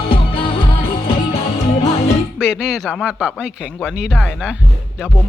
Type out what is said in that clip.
เบสนี่สามารถปรับให้แข็งกว่านี้ได้นะ เดี๋ยวผม